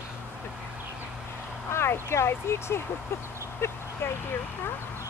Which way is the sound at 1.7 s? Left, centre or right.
Left.